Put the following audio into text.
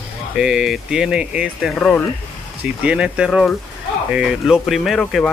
Tiene este rol. Si tiene este rol, lo primero que van